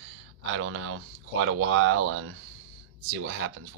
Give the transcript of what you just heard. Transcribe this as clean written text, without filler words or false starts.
I don't know, quite a while, and see what happens.